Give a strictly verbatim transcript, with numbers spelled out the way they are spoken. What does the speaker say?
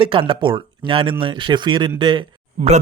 ഇത് കണ്ടപ്പോൾ ഞാനിന്ന് ഷെഫീറിന്റെ.